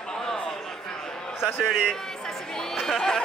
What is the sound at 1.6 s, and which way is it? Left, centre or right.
Speech, right.